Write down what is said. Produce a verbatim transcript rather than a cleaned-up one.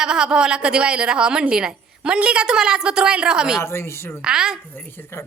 भावा भावाला कधी वायलं राहावा म्हणली नाही. म्हणली का तुम्हाला आजपत्र वायलं राहावा मी? आता विषय सोडून आ? त्याचा विषय काढ.